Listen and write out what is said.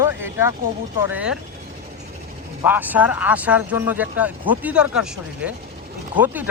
এটা কবুতরের বাসার আসার জন্য যে একটা গতি দরকার শরীরে, গতিটা।